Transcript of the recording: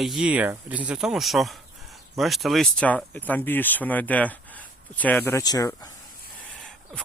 Є різниця в тому, що, бачите, листя там більш воно йде. Це, до речі, в